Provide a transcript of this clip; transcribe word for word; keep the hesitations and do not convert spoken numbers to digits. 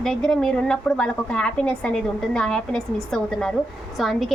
దగ్గర మీరు ఉన్నప్పుడు వాళ్ళకు ఒక హ్యాపీనెస్ అనేది ఉంటుంది. ఆ హ్యాపీనెస్ మిస్ అవుతున్నారు. సో అందుకే.